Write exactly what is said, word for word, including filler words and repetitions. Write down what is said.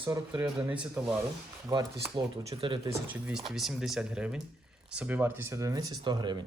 сорок три одиниці товару, вартість лоту чотири тисячі двісті вісімдесят гривень, собівартість одиниці сто гривень.